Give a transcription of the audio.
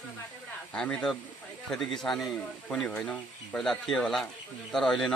हामी त खेती किसानी पनि होइनौँ, पहिला थिए होला, तर अहिले।